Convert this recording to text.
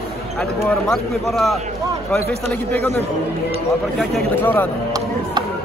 Þetta er búið að vera markmið bara frá því fyrsta leik í bikarnum. Það var bara geggjað að geta klárað þetta.